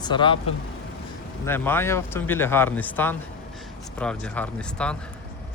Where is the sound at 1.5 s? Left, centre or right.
Centre.